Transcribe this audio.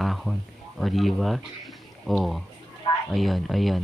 Ahon. O, di ba? O, ayun, ayun.